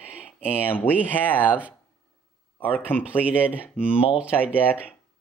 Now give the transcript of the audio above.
And we have our completed multi-deck.